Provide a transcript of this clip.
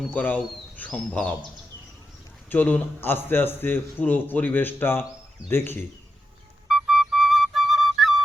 করাও সম্ভব। চলুন আস্তে আস্তে পুরো পরিবেশটা দেখি।